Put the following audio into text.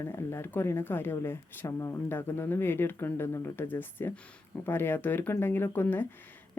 എല്ലാവർക്കും അറിയണ കാര്യമാവില്ലേ, പക്ഷെ നമ്മൾ ഉണ്ടാക്കുന്നതൊന്ന് വീഡിയോ എടുക്കുന്നുണ്ടെന്നുള്ളൂ കേട്ടോ ജസ്റ്റ്. അപ്പോൾ അറിയാത്തവർക്കുണ്ടെങ്കിലൊക്കെ ഒന്ന്.